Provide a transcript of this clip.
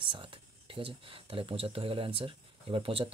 7, ঠিক আছে? তাহলে 75 হয়ে গেল অ্যান্সার। এবার 75।